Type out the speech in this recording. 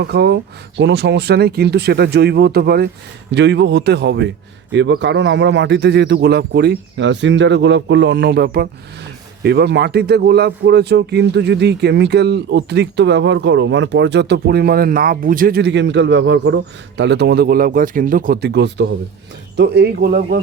খাওয়াও, কোনো সমস্যা নেই, কিন্তু সেটা জৈব হতে পারে, জৈব হতে হবে। এবার কারণ আমরা মাটিতে যেহেতু গোলাপ করি, সিন্ডারে গোলাপ করলে অন্য ব্যাপার। এবার মাটিতে গোলাপ করেছো, কিন্তু যদি কেমিক্যাল অতিরিক্ত ব্যবহার করো, মানে পর্যাপ্ত পরিমাণে না বুঝে যদি কেমিক্যাল ব্যবহার করো, তাহলে তোমাদের গোলাপ গাছ কিন্তু ক্ষতিগ্রস্ত হবে। তো এই গোলাপ গাছ।